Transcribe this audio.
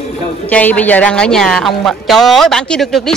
Jay bây giờ đang ở nhà ông bà. Trời ơi, bạn kia được được đi.